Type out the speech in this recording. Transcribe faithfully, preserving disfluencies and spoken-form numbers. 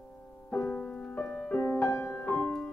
(no speech)